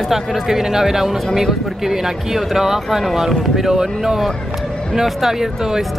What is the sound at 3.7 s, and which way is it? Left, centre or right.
Speech, centre.